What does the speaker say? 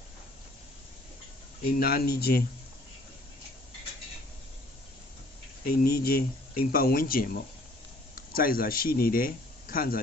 အိမ်နားနီးချင်းအိမ်နီးချင်းအိမ်ပတ်ဝန်းကျင်ပေါ့။在ဆိုတာရှိနေတယ်，看ဆိုတာ။